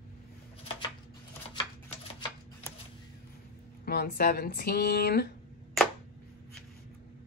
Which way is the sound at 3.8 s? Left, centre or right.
Left.